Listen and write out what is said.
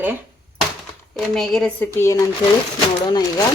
Maggi recipe ಏನಂತೇಳಿ ನೋಡೋಣ ಈಗ.